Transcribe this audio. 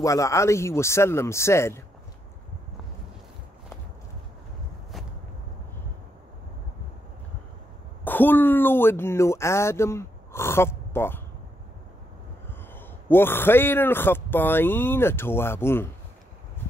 Wa alihi wasallam said, Kullu ibn Adam khata wa khairul khatta'in tawabun.